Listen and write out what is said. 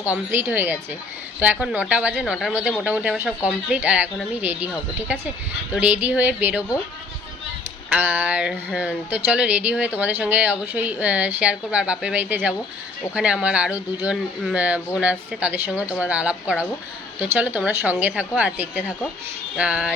Complete হয়ে গেছে। তো এখন 9টা বাজে, 9টার মধ্যে মোটামুটি আমার সব কমপ্লিট। আর এখন আমি রেডি হব, ঠিক আছে? তো রেডি হয়ে বেরোবো। আর তো চলো রেডি হয়ে তোমাদের সঙ্গে অবশ্যই শেয়ার করবো। আর বাপের বাড়িতে যাব, ওখানে আমার আরও দুজন বোন আসছে, তাদের সঙ্গে তোমাদের আলাপ করাবো। তো চলো তোমরা সঙ্গে থাকো আর দেখতে থাকো। আর।